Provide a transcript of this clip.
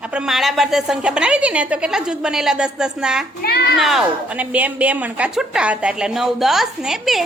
આપણે માળા બાર સંખ્યા બનાવી હતી ને, તો કેટલા જૂથ બનેલા 10 10ના? 9. અને બે બે મણકા છૂટા હતા, એટલે 9, 10 ને 2.